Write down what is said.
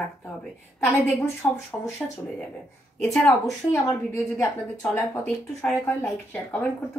রাখতে হবে, তাহলে দেখবেন সব সমস্যা চলে যাবে। এছাড়া অবশ্যই আমার ভিডিও যদি আপনাদের চলার পথে একটু সহায়ক হয়, like, share, comment করতে।